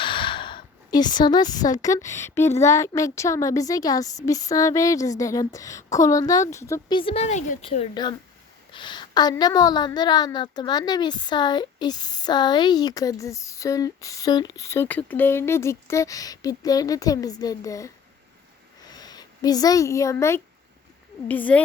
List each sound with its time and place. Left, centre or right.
0.0 s a woman's voice: left